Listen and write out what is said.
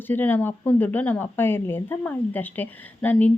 ನಮ್ಮ ಅಪ್ಪನ ದುಡ್ಡು ನಮ್ಮ ಅಪ್ಪ ಇರಲಿ ಅಂತ ಮಾಡಿದ್ದಷ್ಟೇ. ನಾನು ನಿನ್ನ.